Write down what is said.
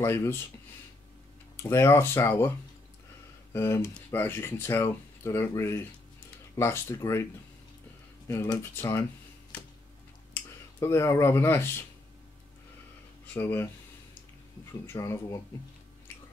Flavours. They are sour, but as you can tell, they don't really last a great length of time. But they are rather nice. So, try another one.